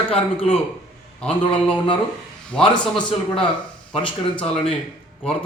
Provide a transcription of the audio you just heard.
కార్మికులు ఆందోళనలో ఉన్నారు. వారి సమస్యలు కూడా పరిష్కరించాలని కోరుతా.